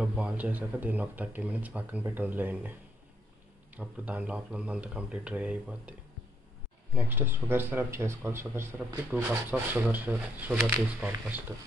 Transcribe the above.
Boil చేశాక దీన్ని ఒక 30 మినిట్స్ పక్కన పెట్టి వదిలేయండి. అప్పుడు దాని లోపల ఉన్నంత కంప్లీట్ డ్రై అయిపోద్ది. Next sugar syrup చేసుకోవాలి. షుగర్ సిరప్కి 2 cups of sugar తీసుకోవాలి ఫస్ట్.